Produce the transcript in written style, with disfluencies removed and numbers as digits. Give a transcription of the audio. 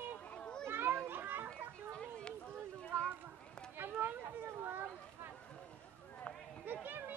I'm almost in love. Look at me.